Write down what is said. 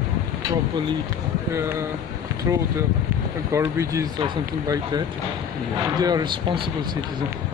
Properly throw the garbages or something like that. They are responsible citizens.